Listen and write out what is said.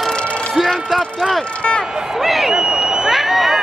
Siéntate. Swing.